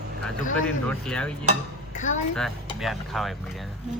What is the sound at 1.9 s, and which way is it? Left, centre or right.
Speech, left.